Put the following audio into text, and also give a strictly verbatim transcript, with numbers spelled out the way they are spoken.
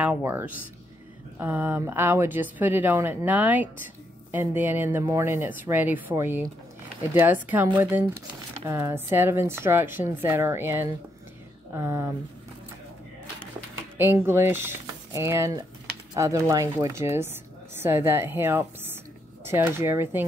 Hours. Um, I would just put it on at night, and then in the morning it's ready for you. It does come with a uh, set of instructions that are in um, English and other languages, so that helps, tells you everything.